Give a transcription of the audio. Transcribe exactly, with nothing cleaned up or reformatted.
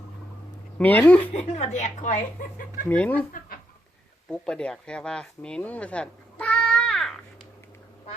เหม็น มาแดกคอย เหม็น ปุ๊กประแดกแพ้ว่าเหม็นว่าซั่น ป้า